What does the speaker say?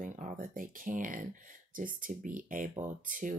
All that they can just to be able to.